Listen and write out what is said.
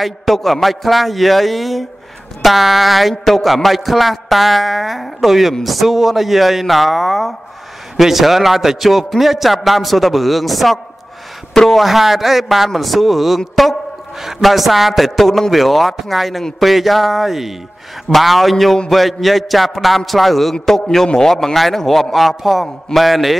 ឯងទុក្ខអាម៉េចខ្លះយាយតា ឯងទុក្ខអាម៉េចខ្លះតា ដូចវាមិនសួរណាយាយណ។ វាច្រើនឡើយតែជួបគ្នាចាប់ដើមសួរតែរឿងសុខ ព្រោះហេតុអីបានមិនសួររឿងទុក្ខ? ដោយសារតែទុក្ខនឹងវារាល់ថ្ងៃនឹងពេកហើយ។ បើឲ្យញោមវែកញែកចាប់ផ្ដើមឆ្លើយរឿងទុក្ខ ញោមរាប់មួយថ្ងៃហ្នឹងរាប់អស់ផង មែនទេ?